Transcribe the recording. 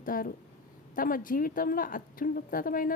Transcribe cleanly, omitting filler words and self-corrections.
తమ జీవితంలో అత్యున్నతమైన.